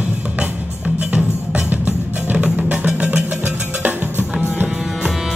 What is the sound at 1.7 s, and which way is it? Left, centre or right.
Music, right.